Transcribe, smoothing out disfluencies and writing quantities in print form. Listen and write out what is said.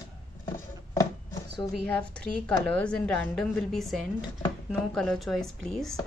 So we have three colors and random will be sent. No color choice, please.